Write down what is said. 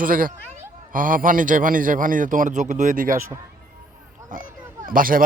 জায়গা। হ্যাঁ হ্যাঁ, পানি চাই, পানি চাই, পানি চাই। তোমার চোখ দুয়ে দিকে আসো বাসায়।